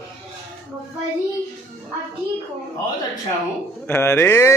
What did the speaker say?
पप्पा जी आप ठीक हो? बहुत अच्छा हूँ। अरे।